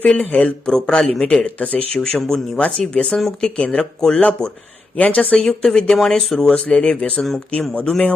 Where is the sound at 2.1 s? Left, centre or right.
Centre.